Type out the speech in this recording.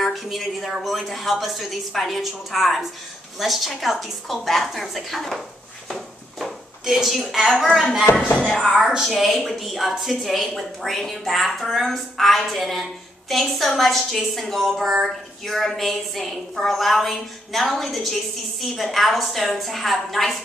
Our community that are willing to help us through these financial times. Let's check out these cool bathrooms that kind of... Did you ever imagine that RJ would be up to date with brand new bathrooms? I didn't. Thanks so much, Jason Goldberg. You're amazing for allowing not only the JCC but Addlestone to have nice